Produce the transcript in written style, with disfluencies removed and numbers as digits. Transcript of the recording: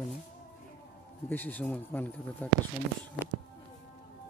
না, বেশি সময় পান খেতে থাকা সমস্যা।